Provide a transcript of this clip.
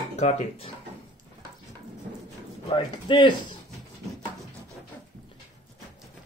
Cut it like this.